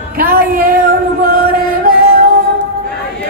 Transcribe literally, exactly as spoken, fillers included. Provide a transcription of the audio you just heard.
Ca eu lu cuore meu.